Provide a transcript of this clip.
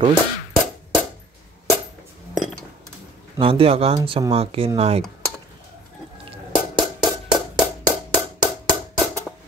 Terus nanti akan semakin naik.